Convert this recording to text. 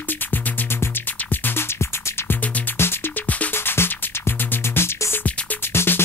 (no speech)